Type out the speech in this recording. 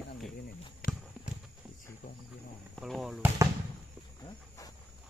Nang ini. Siji kok piro? Pol 8. Hah?